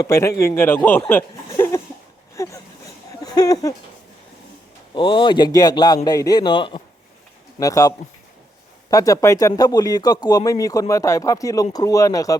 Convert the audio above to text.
ไปทางอื่นกันดอกว่า โอ้ยอยากแยกร่างได้เด้เนาะ นะครับ ถ้าจะไปจันทบุรีก็กลัวไม่มีคนมาถ่ายภาพที่โรงครัวนะครับ